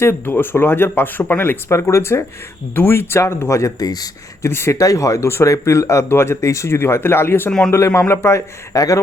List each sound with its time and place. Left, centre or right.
0.0 s speech: left
3.8 s speech: left
4.4 s speech: left
4.8 s speech: left
7.7 s speech: left